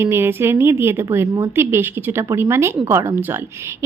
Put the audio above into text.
নেড়ে চেড়ে নিয়ে দিয়ে দেবো এর মধ্যে বেশ কিছুটা পরিমাণে গরম জল।